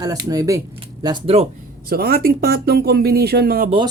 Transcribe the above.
Alas 9. Last draw. So ang ating pangatlong combination, mga boss,